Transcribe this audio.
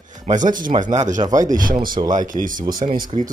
Mas antes de mais nada, já vai deixando o seu like aí, se você não é inscrito,